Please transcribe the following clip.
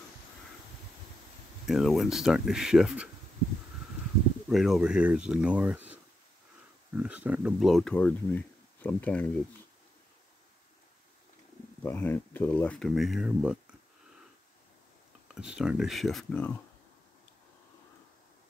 Yeah, the wind's starting to shift. Right over here is the north. And it's starting to blow towards me. Sometimes it's behind to the left of me here, but it's starting to shift now.